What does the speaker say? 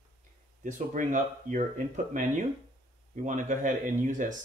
This will bring up your input menu. We want to go ahead and use as